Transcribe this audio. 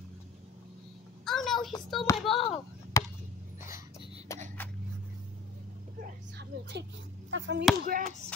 Oh no, he stole my ball. Grass, I'm gonna take that from you, Grass.